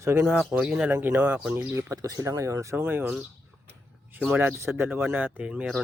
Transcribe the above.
So ginawa ko, yun na lang ginawa ko, nilipat ko sila ngayon. So ngayon, simula sa dalawa natin, meron.